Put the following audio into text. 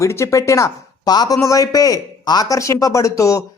విడిచిపెట్టిన పాపము వైపే ఆకర్షింపబడుతూ.